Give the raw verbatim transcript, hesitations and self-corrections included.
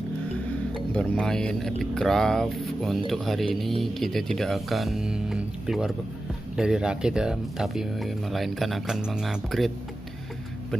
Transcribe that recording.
Bermain Epicraft. Untuk hari ini kita tidak akan keluar dari rakit ya, tapi melainkan akan mengupgrade.